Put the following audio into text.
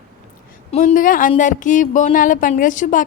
ముందుగా అందరికీ బోనాల పండుగ.